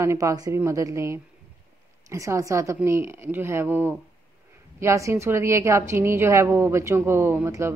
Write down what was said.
पाक से भी मदद लें। साथ साथ अपनी जो है वो यासीन सूरत ये है कि आप चीनी जो है वो बच्चों को मतलब।